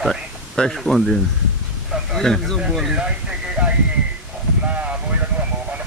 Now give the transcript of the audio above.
Tá escondendo. Olha a visão boa ali.